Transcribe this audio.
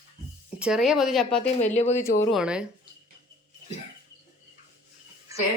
ചെറിയ പൊതി ചപ്പാത്തിയും വലിയ പൊതി ചോറുമാണേ.